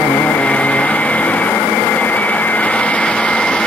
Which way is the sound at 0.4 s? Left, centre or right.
Left.